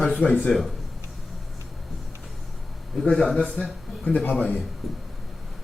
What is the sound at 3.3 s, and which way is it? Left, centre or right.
Speech, centre.